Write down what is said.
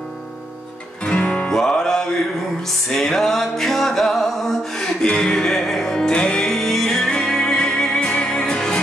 笑う背中が揺れている。